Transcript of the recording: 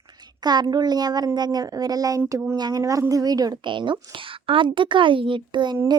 കാറിന്റെ ഉള്ളിൽ ഞാൻ വെറുതെ അങ്ങനെ ഇവരെല്ലാം എനിക്ക് പോകും, ഞാൻ അങ്ങനെ വെറുതെ വീഡിയോ എടുക്കായിരുന്നു. അത് കഴിഞ്ഞിട്ട് എന്റെ.